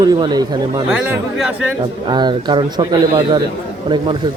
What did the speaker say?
পরিমাণে এখানে মানুষ হয়। আর কারণ সকালে বাজার অনেক মানুষের।